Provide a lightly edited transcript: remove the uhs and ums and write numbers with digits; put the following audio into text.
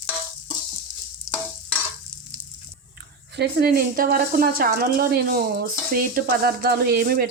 friends, నేను ఇంతవరకు నా ఛానల్లో నేను స్వీట్ పదార్థాలు ఏమీ